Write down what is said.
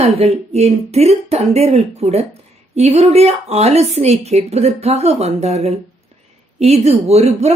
என் திருத்தந்தையர்கள் கூட இவருடைய ஆலோசனை கேட்பதற்காக வந்தார்கள். இது ஒரு புறம்.